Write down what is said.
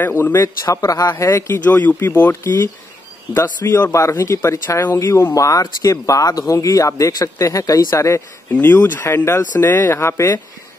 उनमें छप रहा है कि जो यूपी बोर्ड की 10वीं और 12वीं की परीक्षाएं होंगी वो मार्च के बाद होंगी। आप देख सकते हैं कई सारे न्यूज हैंडल्स ने यहाँ पे